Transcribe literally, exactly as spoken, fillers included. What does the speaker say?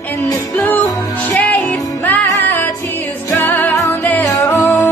In this blue shade, my tears dry on their own.